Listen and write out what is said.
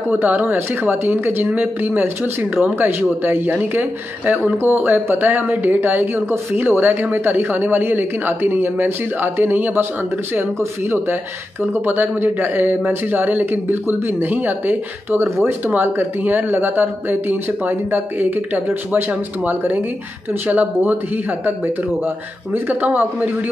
आपको बता रहा हूँ ऐसी ख़वातीन के जिनमें pre menstrual syndrome का इशू होता है, यानी कि उनको पता है हमें डेट आएगी, उनको फील हो रहा है कि हमें तारीख आने वाली है लेकिन आती नहीं है, मेंसेस आते नहीं है, बस अंदर से उनको फील होता है कि उनको पता है कि मुझे मेंसेस आ रहे हैं लेकिन बिल्कुल भी नहीं आते। तो अगर वो इस्तेमाल करती हैं लगातार 3 से 5 दिन तक एक एक टैबलेट सुबह शाम इस्तेमाल करेंगी तो इंशाल्लाह बहुत ही हद तक बेहतर होगा। उम्मीद करता हूँ आपको मेरी वीडियो।